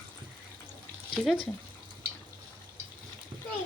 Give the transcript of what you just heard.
ঠিক আছে।